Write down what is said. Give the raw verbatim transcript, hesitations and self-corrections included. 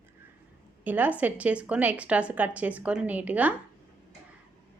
ఇలా సెట్ చేసుకొని extras cut చేసుకొని నీట్గా.